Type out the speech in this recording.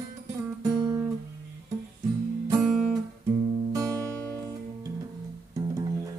(no speech)